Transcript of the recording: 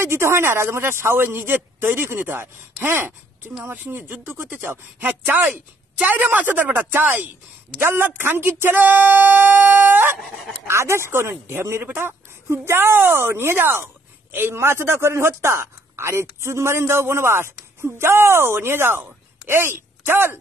দিতে হয় না, রাজামশাই সাউয়ে নিজে তৈরি করে নিতে হয়। হ্যাঁ, তুমি আমার সঙ্গে যুদ্ধ করতে চাও? হ্যাঁ চাই, চাই রে মাছদার বেটা, চাই। জাল্লাদ খানকির ছেলে, আদেশ করুন ঢেমনির বেটা, যাও নিয়ে যাও। এই মাছদা করেন হত্যা, আর এই চুদমারিন দাও বনবাস, যাও নিয়ে যাও। এই চল।